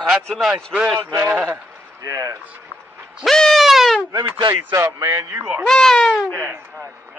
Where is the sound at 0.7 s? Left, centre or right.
Centre.